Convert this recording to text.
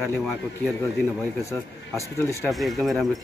उहाँको केयर गरिदिनु भएको छ। हस्पिटल स्टाफले एकदमै राम्रो।